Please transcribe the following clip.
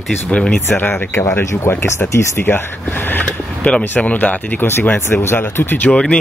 Volevo iniziare a ricavare giù qualche statistica, però mi servono dati, di conseguenza devo usarla tutti i giorni.